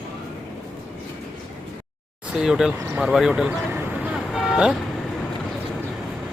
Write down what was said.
সেই hotel, Marwari hotel. হ্যাঁ।